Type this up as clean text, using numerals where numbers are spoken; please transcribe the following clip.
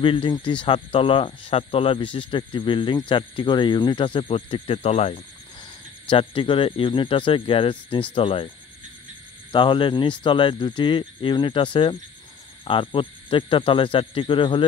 বিল্ডিংটি সাততলা বিশিষ্ট একটি বিল্ডিং। চারটি করে ইউনিট আছে প্রত্যেকটি তলায়, চারটি করে ইউনিট আছে, গ্যারেজ নিচতলায়। তাহলে নিচতলায় দুটি ইউনিট আছে আর প্রত্যেকটা তলায় চারটি করে হলে।